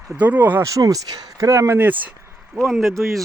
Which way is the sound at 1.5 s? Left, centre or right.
Right.